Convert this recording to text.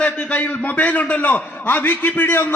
കയ്യിൽ മൊബൈൽ ഉണ്ടല്ലോ, ആ വിക്കിപീഡിയ ഒന്ന്.